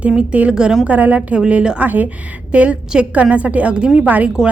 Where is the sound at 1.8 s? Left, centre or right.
Right.